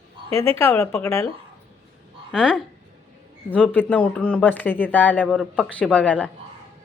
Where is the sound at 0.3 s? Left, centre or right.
Right.